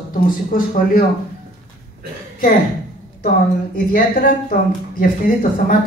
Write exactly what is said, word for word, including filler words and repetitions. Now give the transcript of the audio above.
Του Μουσικού Σχολείου και τον, ιδιαίτερα τον Διευθυντή του Θωμά.